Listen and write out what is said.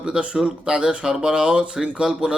শুল্ক তাদের সরবরাহ শৃঙ্খল।